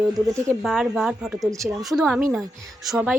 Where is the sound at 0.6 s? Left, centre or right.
Centre.